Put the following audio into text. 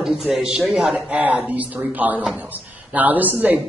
Do today is show you how to add these three polynomials. Now this is a